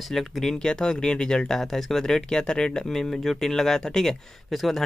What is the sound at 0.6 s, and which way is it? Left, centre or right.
Speech, centre.